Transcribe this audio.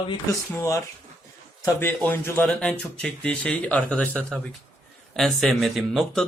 Kısmı var. Tabi oyuncuların en çok çektiği şey arkadaşlar, tabii ki en sevmediğim nokta.